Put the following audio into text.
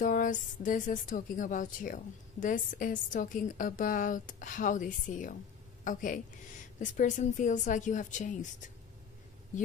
Taurus, this is talking about you. This is talking about how they see you. Okay? This person feels like you have changed.